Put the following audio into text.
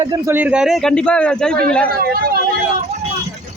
சொல்லியிருக்காரு. கண்டிப்பா ஜெயிப்பீங்களா?